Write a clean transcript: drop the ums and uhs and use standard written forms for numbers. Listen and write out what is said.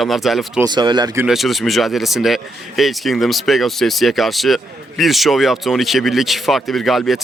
Değerli futbol severler, günün açılış mücadelesinde Hate Kingdoms Pegasus FC'ye karşı bir şov yaptı. 12'ye birlik farklı bir galibiyet.